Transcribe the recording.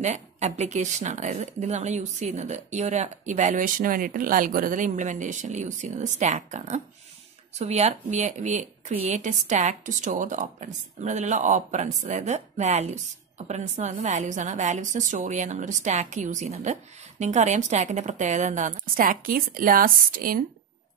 ആപ്ലിക്കേഷനാണ്. അതായത് ഇതിൽ നമ്മൾ യൂസ് ചെയ്യുന്നത് ഈ ഒരു ഇവാലുവേഷന് വേണ്ടിയിട്ടുള്ള അൽഗോരിതത്തിലെ ഇംപ്ലിമെന്റേഷനിൽ യൂസ് ചെയ്യുന്നത് സ്റ്റാക്ക് ആണ്. So we create a stack to store the operands. നമ്മളതിലുള്ള operands, അതായത് വാല്യൂസ്, ഓപ്പറൻസ് എന്ന് പറയുന്നത് വാല്യൂസ് ആണ്. വാല്യൂസിനെ സ്റ്റോർ ചെയ്യാൻ നമ്മളൊരു സ്റ്റാക്ക് യൂസ് ചെയ്യുന്നുണ്ട്. നിങ്ങൾക്കറിയാം സ്റ്റാക്കിന്റെ പ്രത്യേകത എന്താണ്. Stack is last in.